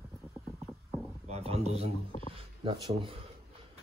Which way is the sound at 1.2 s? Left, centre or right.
Right.